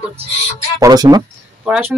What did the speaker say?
করছি। পড়াশোনা? পড়াশোনা।